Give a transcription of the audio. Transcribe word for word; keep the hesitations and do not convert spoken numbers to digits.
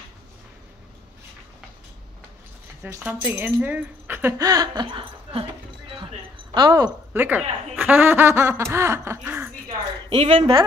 Is there something in there? Uh, yeah, go ahead, feel free to open it. Oh, liquor. Yeah. Used to be darts. Even better.